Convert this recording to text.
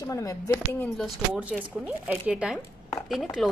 మనం ఎవ్రీథింగ్ ఇందులో స్టోర్ చేసుకుని at a time దీన్ని క్లోజ్.